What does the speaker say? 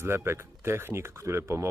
Zlepek technik, które pomogą.